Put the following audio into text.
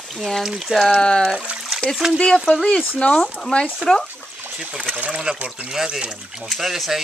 And es un día feliz, ¿no, maestro? Sí, porque tenemos la oportunidad de mostrarles a